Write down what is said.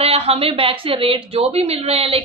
हमें बैग से रेट जो भी मिल रहे हैं।